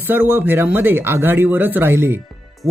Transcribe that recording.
सर्व फेऱ्यांमध्ये आघाडीवरच राहिले.